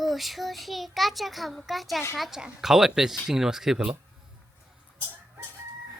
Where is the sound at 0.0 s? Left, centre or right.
Centre.